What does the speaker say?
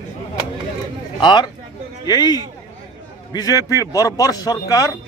আর এই বিজেপির বর্বর সরকার।